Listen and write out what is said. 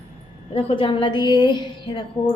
দেখো জানলা দিয়ে, দেখো।